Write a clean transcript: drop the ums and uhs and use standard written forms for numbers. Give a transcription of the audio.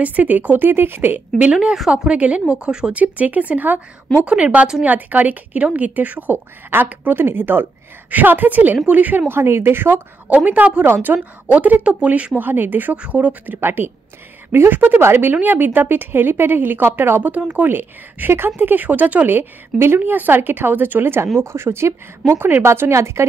পরিস্থিতি খতিয়ে দেখতে বিলোনিয়া সফরে গেলেন মুখ্য সচিব জে.কে সিনহা, মুখ্য নির্বাচনী আধিকারিক কিরণ গিত্তে সহ এক প্রতিনিধি দল। সাথে ছিলেন পুলিশের মহানির্দেশক অমিতাভ রঞ্জন, অতিরিক্ত পুলিশ মহানির্দেশক সৌরভ ত্রিপাঠী। বৃহস্পতিবার বিলোনিয়া বিদ্যাপীঠ হেলিপ্যাডে হেলিকপ্টার অবতরণ করলে সেখান থেকে সোজা চলে বিলোনিয়া সার্কিট হাউসে চলে যান মুখ্য সচিব, মুখ্য নির্বাচনী আধিকারিক।